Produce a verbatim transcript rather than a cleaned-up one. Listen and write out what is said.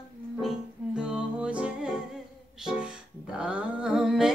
Mi dođeš, da me.